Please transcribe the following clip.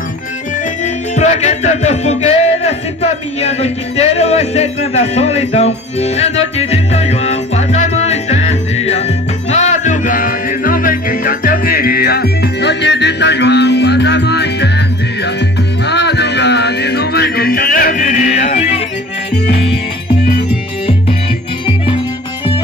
Pra que tanta fogueira, se pra minha noite inteira vai ser grande a solidão. É noite de São João, quase amanhecendo dia, madrugada e não vem quem tanto eu queria. Noite de São João, quase amanhecendo dia, madrugada e não vem quem tanto eu queria.